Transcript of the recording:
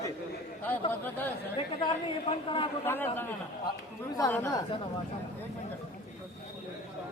काय पत्र काय? ठेकेदारने हे बंद करा अगोदर. सांगा ना. तुम्ही सांगा ना. एक मिनिट.